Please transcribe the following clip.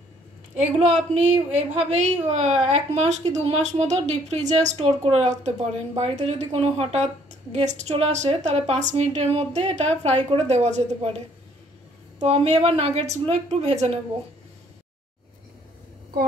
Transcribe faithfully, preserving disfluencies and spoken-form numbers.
এগুলো আপনি এভাবেই এক মাস কি দু মাস মতো ডিপ ফ্রিজে স্টোর করে রাখতে পারেন। বাড়িতে যদি কোনো হঠাৎ গেস্ট চলে আসে তাহলে পাঁচ মিনিটের মধ্যে এটা ফ্রাই করে দেওয়া যেতে পারে। তো আমি এবার নাগেটসগুলো একটু ভেজে নেব।